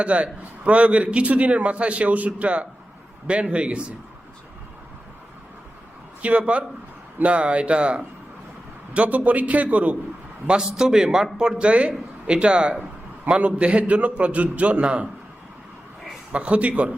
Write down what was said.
যায় প্রয়োগের কিছুদিনের মাথায় সে ওষুধটা ব্যান হয়ে গেছে। কি ব্যাপার? না, এটা যত পরীক্ষাই করুক বাস্তবে মাঠ পর্যায়ে এটা মানব দেহের জন্য প্রযোজ্য না বা ক্ষতিকর।